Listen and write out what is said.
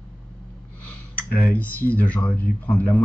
Ici, j'aurais dû prendre la moitié.